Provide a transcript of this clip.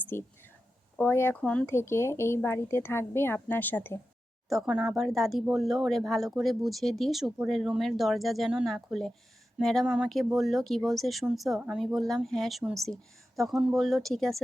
ওই এখন থেকে এই বাড়িতে থাকবে আপনার সাথে। তখন আবার দাদি বলল, ওরে ভালো করে বুঝিয়ে দিস উপরের রুমের দরজা যেন না খুলে। ম্যাডাম আমাকে বলল, কি বলছে শুনছো? আমি বললাম, হ্যাঁ শুনছি। তখন বলল, ঠিক আছে।